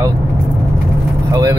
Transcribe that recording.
However,